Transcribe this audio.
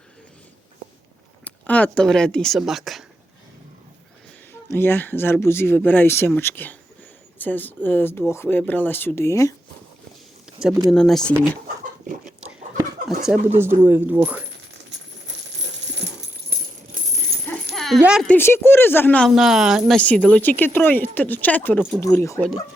А то вредний собака. Я з гарбузів вибираю сімочки. Це з двох вибрала сюди. Це буде на насіння. А це буде з других двох. Яр, ти всі кури загнав на сідало, тільки троє, четверо по дворі ходить.